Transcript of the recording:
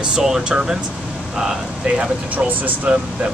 Solar turbines. They have a control system that